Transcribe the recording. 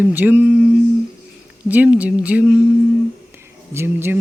జుమ్ జుమ్ జుమ్ జుమ్ జుమ్ జుమ్.